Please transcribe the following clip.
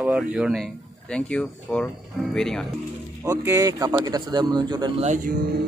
Our journey. Thank you for waiting us. Oke, kapal kita sudah meluncur dan melaju.